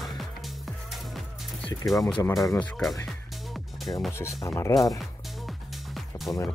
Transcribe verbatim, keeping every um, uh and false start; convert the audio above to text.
Así que vamos a amarrar nuestro cable. Lo que vamos es amarrar, a poner un